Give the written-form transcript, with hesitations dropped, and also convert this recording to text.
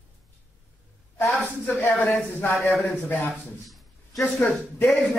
Absence of evidence is not evidence of absence. Just because Dave's